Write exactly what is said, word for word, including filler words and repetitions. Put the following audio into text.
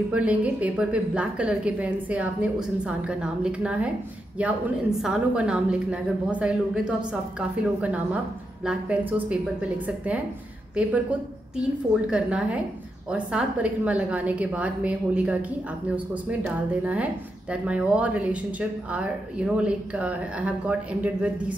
Paper लेंगे, paper पे black colour के पेन से आपने उस इंसान का नाम लिखना है या उन इंसानों का नाम लिखना है। अगर बहुत सारे लोग हैं तो आप सब काफ़ी लोगों का नाम आप ब्लैक पेन से उस पेपर पे लिख सकते हैं। पेपर को तीन फोल्ड करना है और सात परिक्रमा लगाने के बाद में होलिका की आपने उसको उसमें डाल देना है that my all relationship are you know like I have got ended with these.